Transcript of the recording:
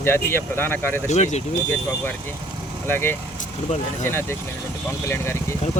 జాతీయ ప్రధాన కార్యదర్శి లోకేష్ బాబు గారికి, అలాగే జనసేన అధ్యక్షులైనటువంటి పవన్ కళ్యాణ్ గారికి.